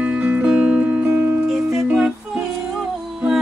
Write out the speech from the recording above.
If it weren't for you,